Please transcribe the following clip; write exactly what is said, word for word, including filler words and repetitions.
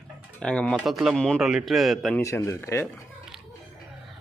எங்கள் மொத்தத்தில் மூன்றரை லிட்ரு தண்ணி சேர்ந்துருக்கு.